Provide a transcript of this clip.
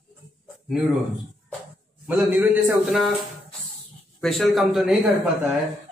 Neurons, मतलब neuron जैसा उतना स्पेशल काम तो नहीं कर पाता है।